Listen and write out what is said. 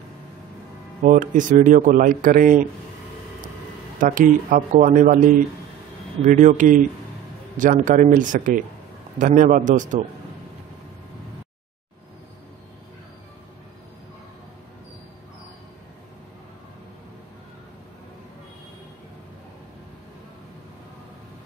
और इस वीडियो को लाइक करें ताकि आपको आने वाली वीडियो की जानकारी मिल सके। धन्यवाद दोस्तों।